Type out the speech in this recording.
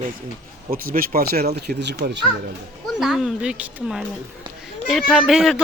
35 parça herhalde kedicik var içinde herhalde. Bundan. Büyük ihtimalle. Eli pembeleri.